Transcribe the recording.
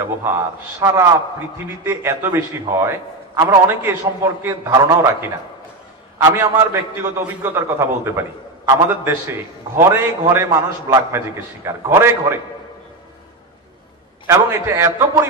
ব্যবহার সারা পৃথিবীতে এত বেশি হয়, আমরা অনেকে এ সম্পর্কে ধারণাও রাখি না। আমি আমার ব্যক্তিগত অভিজ্ঞতার কথা বলতে পারি। আমাদের দেশে ঘরে ঘরে মানুষ ব্ল্যাক ম্যাজিকের শিকার, ঘরে ঘরে। এবং এটা এত